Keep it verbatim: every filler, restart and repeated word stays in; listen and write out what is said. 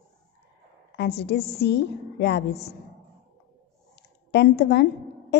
Answer it is C. Rabies. Tenth one. A.